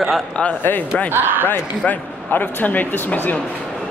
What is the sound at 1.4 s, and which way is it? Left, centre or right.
Speech, left.